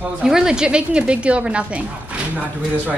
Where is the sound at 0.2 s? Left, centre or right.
Centre.